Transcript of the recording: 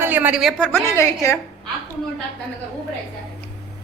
અમારી વેફર બની ગઈ છે. આખું નો ટાંકતા, નકર ઉભરાઈ જાય.